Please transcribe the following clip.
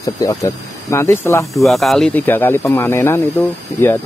Seperti odot. Nanti setelah 2 kali, 3 kali pemanenan itu ya.